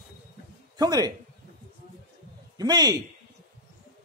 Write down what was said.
Khiungre. 준비.